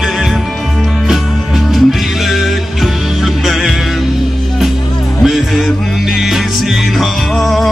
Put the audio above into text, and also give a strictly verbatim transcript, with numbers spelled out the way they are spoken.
Igen. Den lille gule mand med hatten i sin hånd.